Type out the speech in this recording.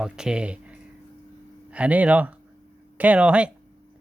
อเค อันนี้เราแค่รอให้